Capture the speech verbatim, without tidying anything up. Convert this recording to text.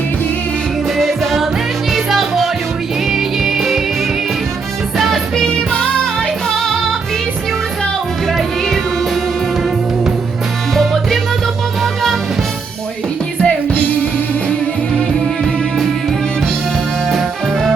Незалежність, за волю її. Заспіваймо пісню за Україну, бо потрібна допомога моїй рідній землі.